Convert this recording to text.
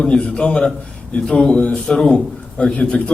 Житомира і ту стару архітектуру.